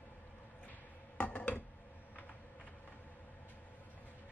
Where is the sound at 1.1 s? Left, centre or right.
Left.